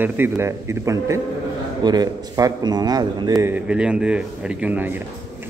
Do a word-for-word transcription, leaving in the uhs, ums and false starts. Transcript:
எடுத்து இதில் இது பண்ணிட்டு ஒரு ஸ்பார்க் பண்ணுவாங்க. அது வந்து வெளியே வந்து அடிக்கும்னு நினைக்கிறேன்.